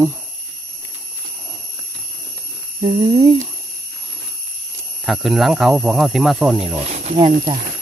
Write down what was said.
เฮ้ย ถ้าขึ้นหลังเขาพวกเฮาสิมาโซนนี่โลด แม่นจ้ะ